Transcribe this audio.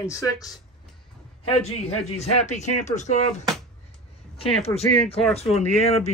6. Hedgie, Hedgie's Happy Campers Club. Campers Inn, Clarksville, Indiana. Be